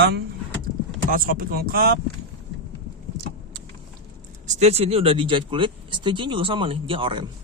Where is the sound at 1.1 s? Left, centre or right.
Right.